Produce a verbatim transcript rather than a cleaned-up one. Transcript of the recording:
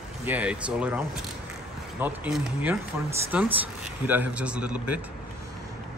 Yeah, it's all around. Not in here, for instance. Here I have just a little bit.